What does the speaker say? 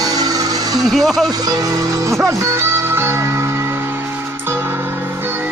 Ngol.